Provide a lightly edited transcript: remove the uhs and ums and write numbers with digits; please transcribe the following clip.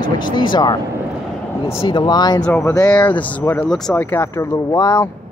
Which these are. You can see the lines over there. This is what it looks like after a little while.